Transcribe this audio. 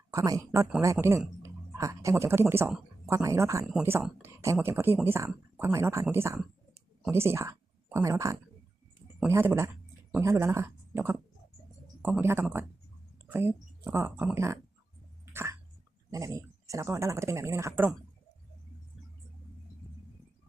ควักไหมลอดห่วงแรกห่วงที่หนึ่งค่ะแทงหัวเข็มเข้าที่ห่วงที่สองควักไหมลอดผ่านห่วงที่สองแทงหัวเข็มเข้าที่ห่วงที่สามควักไหมลอดผ่านห่วงที่สาม ห่วงที่สี่ค่ะควักไหมลอดผ่าน ห่วงที่ห้าจะหลุดแล้วห่วงที่ห้าหลุดแล้วนะคะเดี๋ยวควัก ห่วงที่ห้ากลับมาก่อน ฟึบแล้วก็ควักห่วงที่ห้า ค่ะ ได้แบบนี้เสร็จแล้วก็ด้านหลังก็จะเป็นแบบนี้เลยนะคะกลม